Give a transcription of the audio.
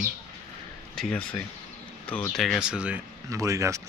ঠিক আছে। তো দেখা গেছে যে বড়ই গাছ।